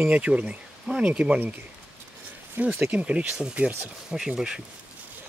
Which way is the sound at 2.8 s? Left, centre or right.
Right.